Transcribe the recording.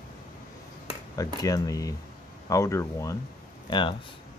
Again, the outer one, F.